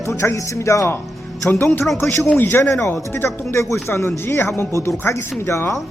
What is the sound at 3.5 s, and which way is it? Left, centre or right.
Speech, left.